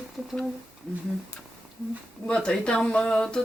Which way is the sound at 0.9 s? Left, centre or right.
Centre.